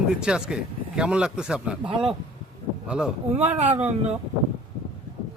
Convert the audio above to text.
দিচ্ছে আজকে, কেমন লাগতেছে আপনার? ভালো। ভালো। উমার আনন্দ।